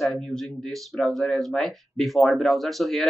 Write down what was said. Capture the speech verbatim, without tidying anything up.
I am using this browser as my default browser. So here